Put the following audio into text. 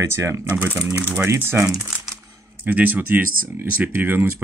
Об этом не говорится. Здесь вот есть, если перевернуть.